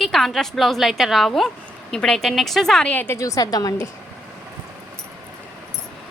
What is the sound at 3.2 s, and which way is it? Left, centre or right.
Speech, left.